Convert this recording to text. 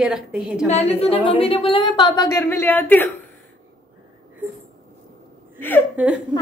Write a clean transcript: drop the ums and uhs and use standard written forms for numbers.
रखते हैं। मैंने सुना मम्मी ने बोला मैं पापा घर में ले आती हूँ।